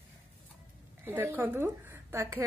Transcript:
ଦେଖନ୍ତୁ, ତାକେ।